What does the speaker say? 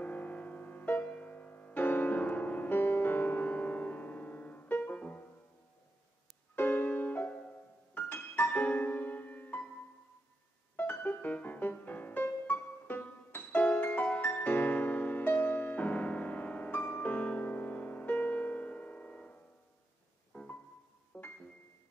(no speech)